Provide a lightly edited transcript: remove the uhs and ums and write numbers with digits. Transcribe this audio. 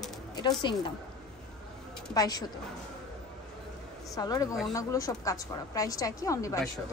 এটাও সেম দাম 2200। সালোয়ার এবং ওড়নাগুলো সব কাজ করা, প্রাইসটা একই, অনলি 2200।